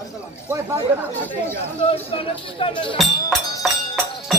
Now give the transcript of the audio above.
போய் பார்க்கலாம்.